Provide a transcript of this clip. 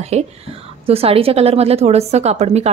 आहे. जो साडीच्या कलरमधलं थोडंसं कापड मी